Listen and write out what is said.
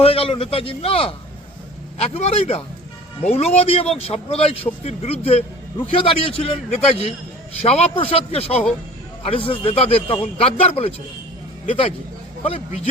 হয়ে গেল নেতাজি? না, একেবারেই না। মৌলবাদী এবং সাম্প্রদায়িক শক্তির বিরুদ্ধে রুখে দাঁড়িয়েছিলেন নেতাজি। শ্যামাপ্রসাদকে সহ আরএসএস নেতাদের তখন গাদ্দার বলেছিলেন নেতাজি। ফলে।